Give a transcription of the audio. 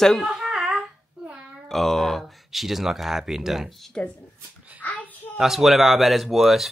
So, oh, she doesn't like her hair being done. No, she doesn't. That's one of Arabella's worst